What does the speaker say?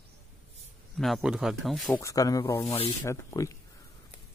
मैं आपको दिखा देता हूँ, फोकस करने में प्रॉब्लम आ रही है शायद कोई।